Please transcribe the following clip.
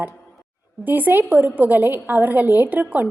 திசைப் பொறுப்புகளை அவர்கள் ஏற்றுக்.